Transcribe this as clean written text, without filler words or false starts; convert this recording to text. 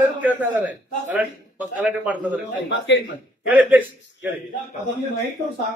ಕೇಳ್ತಾ ಇದಾರೆ, ಗಲಾಟೆ ಮಾಡ್ತಾ ಇದಾರೆ. ಕೇಳಿ ಪ್ಲೀಸ್, ಕೇಳಿ. ಅದರಲ್ಲಿ ರೈತರು.